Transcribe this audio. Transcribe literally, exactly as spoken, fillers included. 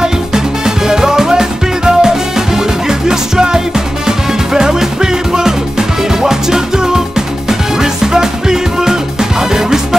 There'll always be those who will give you strife. Be fair with people in what you do. Respect people and they respect.